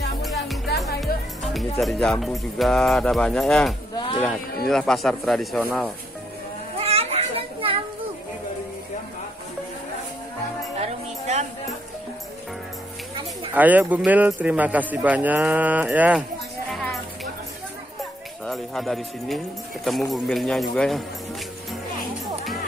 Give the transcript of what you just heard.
Ini cari jambu juga ada banyak ya. Inilah pasar tradisional. Ayo Bumil, terima kasih banyak ya. Saya lihat dari sini ketemu Bumilnya juga ya.